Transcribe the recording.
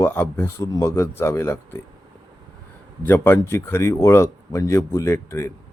अभ्यासून मगच जावे लागते. जपानची खरी ओळख म्हणजे बुलेट ट्रेन.